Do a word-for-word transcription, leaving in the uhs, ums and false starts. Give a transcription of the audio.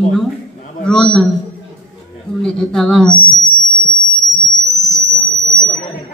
Irũ Ronald ome'ẽtava.